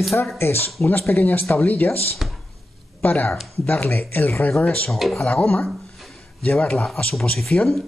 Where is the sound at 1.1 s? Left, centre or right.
Left.